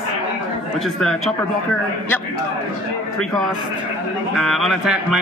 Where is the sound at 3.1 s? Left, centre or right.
Centre.